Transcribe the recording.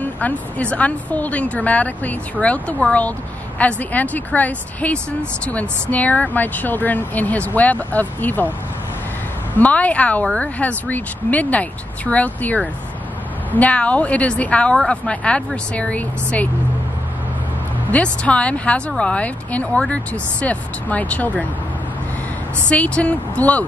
is unfolding dramatically throughout the world as the Antichrist hastens to ensnare my children in his web of evil. My hour has reached midnight throughout the earth. Now it is the hour of my adversary, Satan. This time has arrived in order to sift my children. Satan gloats.